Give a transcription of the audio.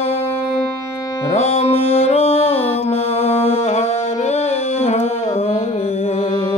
Rama Rama, Hare Hare.